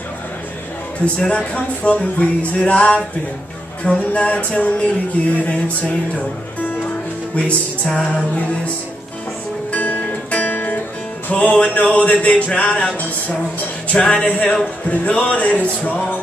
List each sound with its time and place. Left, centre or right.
1.0 s music: left
5.2 s a sound: left
5.5 s music: left
7.3 s music: left
9.7 s music: left
13.9 s music: left